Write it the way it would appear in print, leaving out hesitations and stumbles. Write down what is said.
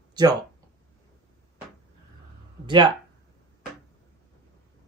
Jaw. Bya.